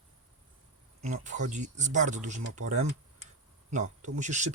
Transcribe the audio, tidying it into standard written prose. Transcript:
No, wchodzi z bardzo dużym oporem. No, to musisz szybko.